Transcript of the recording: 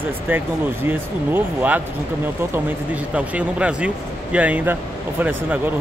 As tecnologias do novo Actros, um caminhão totalmente digital, chega no Brasil e ainda oferecendo agora o